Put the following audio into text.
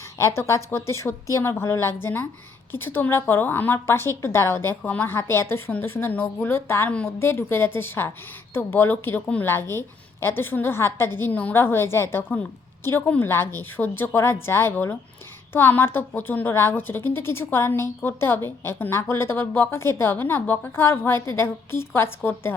এত কাজ করতে সত্যি আমার ভালো লাগছে না। কিছু তোমরা করো, আমার পাশে একটু দাঁড়াও। দেখো আমার হাতে এত সুন্দর সুন্দর নখগুলো, তার মধ্যে ঢুকে যাচ্ছে সার। তো বলো কীরকম লাগে? এত সুন্দর হাতটা যদি নোংরা হয়ে যায় তখন কীরকম লাগে, সহ্য করা যায় বলো? তো আমার তো প্রচণ্ড রাগ হচ্ছিলো, কিন্তু কিছু করার নেই, করতে হবে। এখন না করলে তো আবার বকা খেতে হবে না। বকা খাওয়ার ভয়তে দেখো কী কাজ করতে হয়।